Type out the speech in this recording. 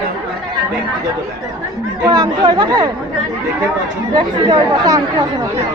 ওই আংটি ওই পাশে দেখছি যে ওই পাশে আংটি আছে না।